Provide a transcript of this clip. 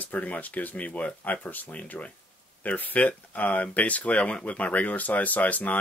This pretty much gives me what I personally enjoy. Their fit, basically I went with my regular size, size 9.